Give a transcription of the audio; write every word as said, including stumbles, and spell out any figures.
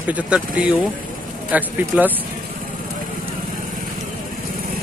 पचहत्तर T O X P plus.